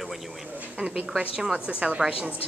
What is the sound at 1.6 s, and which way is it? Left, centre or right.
Speech, right.